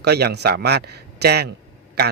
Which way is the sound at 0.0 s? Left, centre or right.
Right.